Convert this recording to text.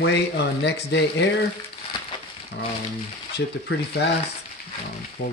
Way, next day air. Shipped it pretty fast.